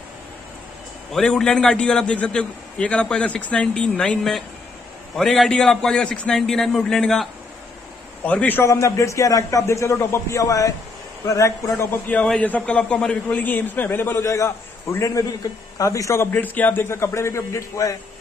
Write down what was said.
और एक वुडलैंड का आर्टिकल आप देख सकते हो, ये कल आपको आएगा 699 में। और एक आर्टिकल आपको आ जाएगा 699 में वुडलैंड का। और भी स्टॉक हमने अपडेट्स किया, रैक पे आप देख सकते हो टॉपअप किया हुआ है, पूरा रैक पूरा टॉपअप किया हुआ है। ये सब कल आपको हमारे विक्रोली की एम्स में अवेलेबल हो जाएगा। वुडलैंड में भी काफी स्टॉक अपडेट्स किया, आप देख सकते हो, कपड़े में भी अपडेट्स हुआ है।